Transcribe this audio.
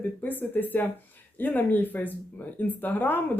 Підписуйтеся і на мій інстаграм.